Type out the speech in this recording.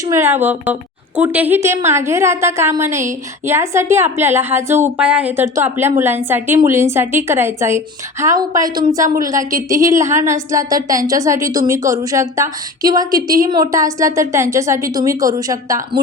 मिळावं, कुठेही ते मागे राहता कामा नये, यासाठी आपल्याला हा जो उपाय आहे तर तो आपल्या मुलांसाठी मुलींसाठी करायचा आहे. हा उपाय तुमचा मुलगा कितीही लहान असला तर त्यांच्यासाठी तुम्ही करू शकता किंवा कितीही मोठा असला तर त्यांच्यासाठी तुम्ही करू शकता.